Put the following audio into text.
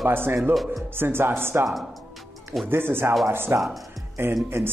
By saying, look, since I've stopped, or this is how I've stopped. And